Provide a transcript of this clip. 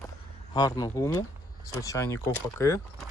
Гарну гуму, звичайні ковпаки.